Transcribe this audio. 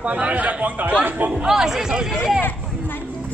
打一下光，打一下光。哦，谢谢谢谢。